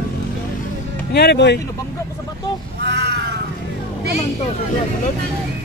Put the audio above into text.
Nangyari, boy? Nabangga ko sa bato. Naman to, sobra sulod.